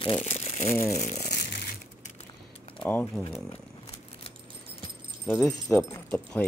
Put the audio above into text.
There we go. All comes in. So this is the play.